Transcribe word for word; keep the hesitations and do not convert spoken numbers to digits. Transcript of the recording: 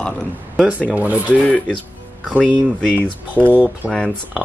First thing I want to do is clean these poor plants up.